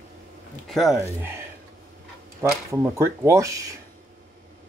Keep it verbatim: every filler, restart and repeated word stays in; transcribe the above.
Okay, back from a quick wash.